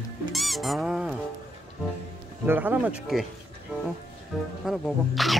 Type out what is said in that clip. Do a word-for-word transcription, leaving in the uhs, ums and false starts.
아, 내가 하나만 줄게. 어, 하나 먹어.